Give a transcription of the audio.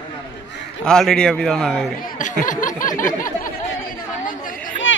Already அப்படி தான் நான் இருக்கேன்.